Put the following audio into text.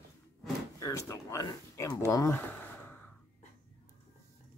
Here's the one emblem.